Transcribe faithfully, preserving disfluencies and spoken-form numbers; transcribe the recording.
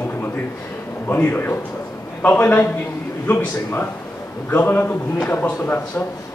मुख्यमन्त्री बनिरह्यो। तपाईँलाई यो विषयमा गभर्नरको भूमिका कस्तो लाग्छ?